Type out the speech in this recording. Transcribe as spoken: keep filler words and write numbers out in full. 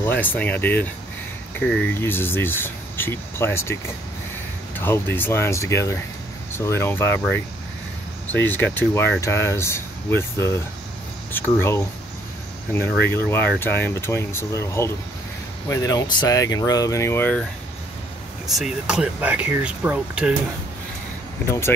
The last thing I did, Carrier uses these cheap plastic to hold these lines together so they don't vibrate. So you just got two wire ties with the screw hole and then a regular wire tie in between, so that'll hold them where they don't sag and rub anywhere. You can see the clip back here is broke too. It don't take